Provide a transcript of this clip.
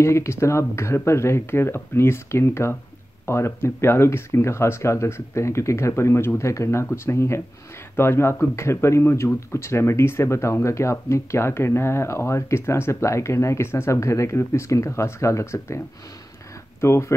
है कि किस तरह आप घर पर रहकर अपनी स्किन का और अपने प्यारों की स्किन का ख़ास ख्याल रख सकते हैं, क्योंकि घर पर ही मौजूद है, करना कुछ नहीं है। तो आज मैं आपको घर पर ही मौजूद कुछ रेमेडीज़ से बताऊंगा कि आपने क्या करना है और किस तरह से अप्लाई करना है, किस तरह से आप घर रहकर अपनी स्किन का ख़ास ख्याल रख सकते हैं। तो।